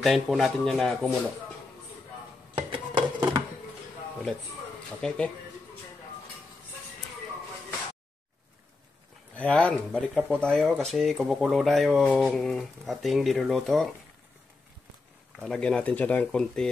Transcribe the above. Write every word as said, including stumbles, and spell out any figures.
Hintayin po natin yan na kumulo. Ulit. Okay, okay. Ayan, balik na po tayo kasi kumukulo na yung ating niluluto. Lalagyan natin siya ng konti.